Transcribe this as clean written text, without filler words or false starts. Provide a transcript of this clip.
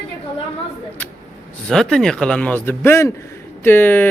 Yakalanmazdı. Zaten yakalanmazdı. Ben.